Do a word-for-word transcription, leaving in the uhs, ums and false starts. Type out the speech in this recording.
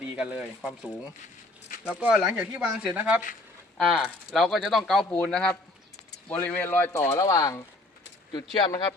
ดีกันเลยความสูง แล้วก็หลังจากที่วางเสร็จนะครับ อ่า เราก็จะต้องเกาปูนนะครับ บริเวณรอยต่อระหว่าง จุดเชื่อมนะครับ